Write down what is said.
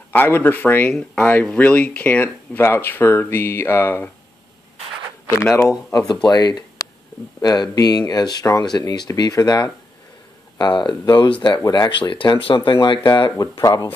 I would refrain. I really can't vouch for the metal of the blade being as strong as it needs to be for that. Those that would actually attempt something like that would probably